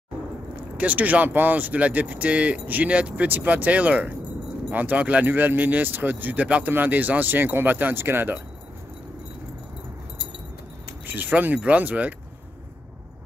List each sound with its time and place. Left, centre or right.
0.7 s speech: right
11.1 s speech: right